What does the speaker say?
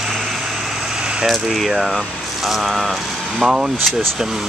Heavy mound system.